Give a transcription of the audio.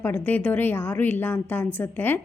ಪಡದೇ ಇದ್ದವರೇ ಯಾರೂ ಇಲ್ಲ ಅಂತ ಅನಿಸುತ್ತೆ.